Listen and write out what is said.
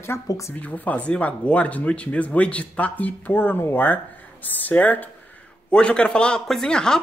Daqui a pouco esse vídeo eu vou fazer agora, de noite mesmo, vou editar e pôr no ar, certo? Hoje eu quero falar uma coisinha rápida.